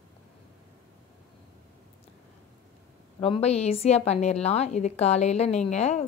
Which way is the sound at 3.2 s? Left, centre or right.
Left.